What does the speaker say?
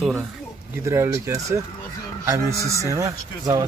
Gidravlikasi, ABS sistema.